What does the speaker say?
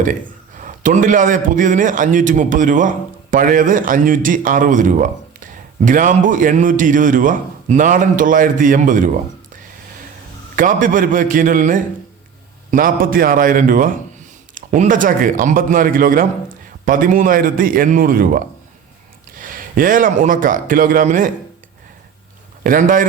വരെ. തൊണ്ടില്ലാതെ പുതിയതിന് 530 രൂപ, പഴയത് 560 രൂപ. ഗ്രാമ്പു 820 രൂപ, നാടൻ 980 രൂപ. കാപ്പിപ്പരിപ്പ് ക്വിന്റലിന് 46,000 രൂപ. ഉണ്ടച്ചാക്ക് 54 കിലോഗ്രാം 13,800 രൂപ. ഏലം ഉണക്ക കിലോഗ്രാമിന് 2000.